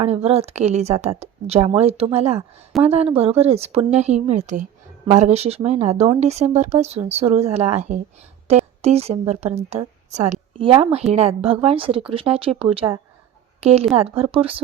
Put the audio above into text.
आणि व्रत केली जातात, ज्यामुळे तुम्हाला समाधानबरोबरच पुण्यही मिळते. मार्गशीर्ष महिना 2 डिसेंबरपासून सुरू झाला आहे, ते 30 डिसेंबरपर्यंत चालेल. या महिन्यात भगवान श्रीकृष्णाची पूजा केली भरपूर.